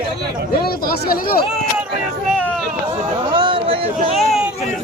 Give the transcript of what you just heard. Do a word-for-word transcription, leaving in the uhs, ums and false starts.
ఫాస్ట్గా లేదు.